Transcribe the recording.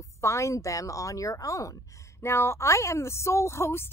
Find them on your own. Now, I am the sole host.